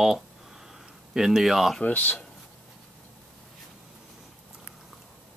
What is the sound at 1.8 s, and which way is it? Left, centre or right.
Speech, left.